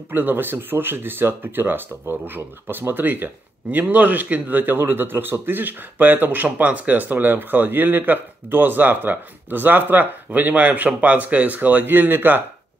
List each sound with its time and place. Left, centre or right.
0.1 s speech: right